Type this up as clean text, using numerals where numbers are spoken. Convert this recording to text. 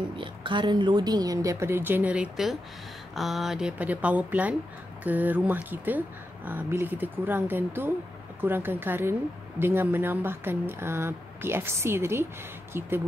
Current loading yang daripada generator, daripada power plant ke rumah kita, bila kita kurangkan tu, kurangkan current dengan menambahkan PFC tadi, kita.